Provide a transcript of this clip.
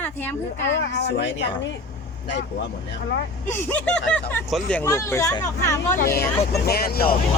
แถมคือกัน สวยเนี่ย ได้ผัวหมดแล้ว ไม่ทันเขา คนเลี้ยงลูกไปใส่ บ่เหลือหรอกค่ะบ่เหลือ แมนอยู่